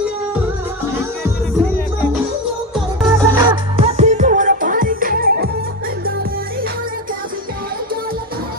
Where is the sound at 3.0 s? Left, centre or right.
Centre.